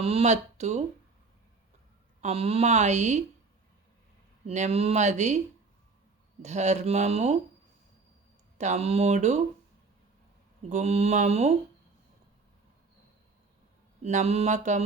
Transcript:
గమ్మత్తు, అమ్మాయి, నెమ్మది, ధర్మము, తమ్ముడు, గుమ్మము, నమ్మకము.